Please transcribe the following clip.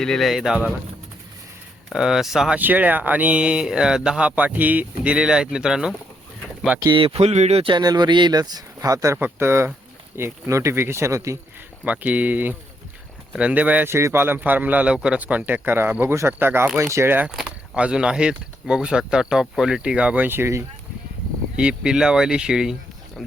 दिलेले आहे दादाला. सहा शेळ्या आणि 10 पाठी दिलेल्या आहेत मित्रांनो. बाकी फुल व्हिडिओ चॅनलवर येईलच, हा तर फक्त एक नोटिफिकेशन होती. बाकी रंदेबाया शेळीपालन फार्मला लवकरच कॉन्टॅक्ट करा. बघू शकता, गाभण शेळ्या अजून आहेत. बघू शकता, टॉप क्वालिटी गाभण शेळी, ही पिल्लावाली शेळी.